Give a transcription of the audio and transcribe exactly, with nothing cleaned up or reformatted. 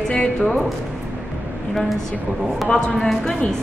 베젤도 이런 식으로 잡아주는 끈이 있어요.